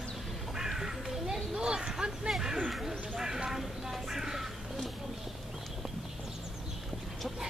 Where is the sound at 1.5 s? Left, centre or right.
Right.